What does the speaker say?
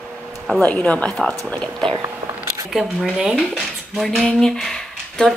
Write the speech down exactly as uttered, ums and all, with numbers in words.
I'll let you know my thoughts when I get there. Good morning. It's morning. Don't